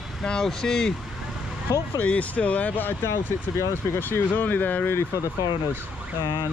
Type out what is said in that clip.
Now she hopefully is still there, but I doubt it, to be honest, because she was only there really for the foreigners. And